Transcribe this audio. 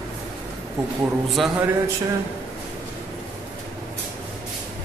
Кукуруза горячая.